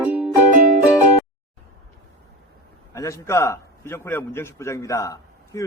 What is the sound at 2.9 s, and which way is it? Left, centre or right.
A man's voice, centre.